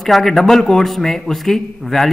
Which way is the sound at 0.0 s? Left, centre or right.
Centre.